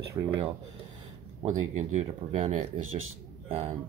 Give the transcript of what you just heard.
Freewheel. One thing you can do to prevent it is just